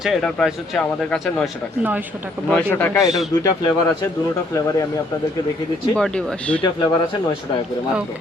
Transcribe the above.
এটার প্রাইস হচ্ছে আমাদের কাছে 900 টাকা। 900 টাকা। 900 টাকা। এটার দুইটা ফ্লেভার আছে, দুটোটা ফ্লেভারই আমি আপনাদেরকে দেখিয়ে দিচ্ছি। Body wash. দুইটা ফ্লেভার আছে, 900 টাকা করে মাত্র।